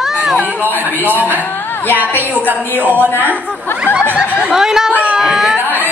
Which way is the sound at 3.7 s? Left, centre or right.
Left.